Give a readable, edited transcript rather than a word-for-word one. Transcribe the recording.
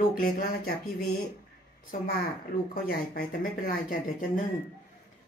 ลูกเล็กแล้วละจ้ะพี่วิ ส้มว่าลูกเขาใหญ่ไปแต่ไม่เป็นไรจ้ะเดี๋ยวจะนึ่ง